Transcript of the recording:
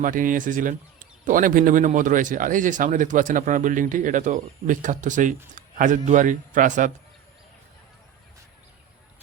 মাটি নিয়ে এসেছিলেন। তো অনেক ভিন্ন ভিন্ন মত রয়েছে। আর এই যে সামনে দেখতে পাচ্ছেন আপনারা বিল্ডিংটি, এটা তো বিখ্যাত সেই হাজারদুয়ারি প্রাসাদ।